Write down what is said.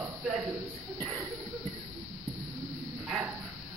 Beggars. And